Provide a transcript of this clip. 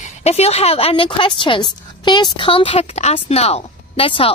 If you have any questions, please contact us now. That's all.